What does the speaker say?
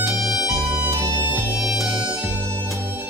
(no speech)